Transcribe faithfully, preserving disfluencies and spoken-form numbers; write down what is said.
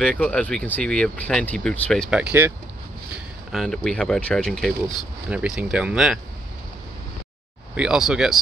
Vehicle, as we can see, we have plenty boot space back here, and we have our charging cables and everything down there. We also get